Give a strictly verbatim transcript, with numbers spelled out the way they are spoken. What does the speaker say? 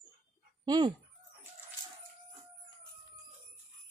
Hmm.